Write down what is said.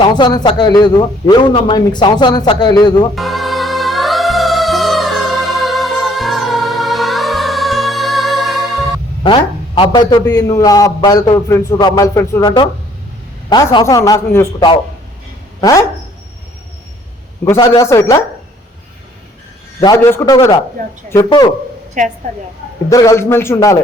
సంసారం చక్కగా లేదు. ఏముందమ్మా మీకు సంసారం చక్కగా లేదు. అబ్బాయితోటి నువ్వు ఆ అబ్బాయిలతో ఫ్రెండ్స్, అమ్మాయిల ఫ్రెండ్స్ అంటావు, సంసారం నాశనం చేసుకుంటావు. ఇంకోసారి చేస్తావు ఇట్లా? జాబ్ చేసుకుంటావు కదా? చెప్పు. చేస్తా జాబ్. ఇద్దరు కలిసిమెలిసి ఉండాలి.